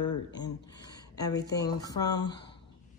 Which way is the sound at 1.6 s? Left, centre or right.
Centre.